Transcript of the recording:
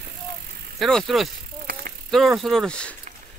Terus, terus. Terus, terus.